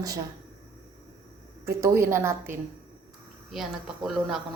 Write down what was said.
Siya. Prituhin na natin. Yan, nagpakulo na ako.